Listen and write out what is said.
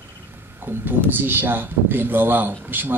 Kumpumzisha mpendwa wao. Mheshimiwa.